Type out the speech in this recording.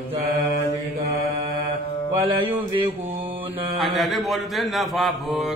ذلك ولا ينفقون. Annabi mɔlu tɛ nafa bɔ.